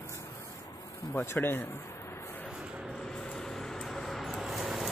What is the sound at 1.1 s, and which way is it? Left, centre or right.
Speech, left.